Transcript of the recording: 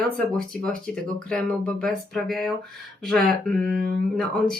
Właściwości tego kremu BB sprawiają, że no on się